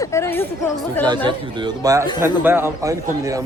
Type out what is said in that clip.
Eren YouTube kanalıma selam ver. Acayip gibi duruyordu. Bayağı, seninle bayağı aynı kombini.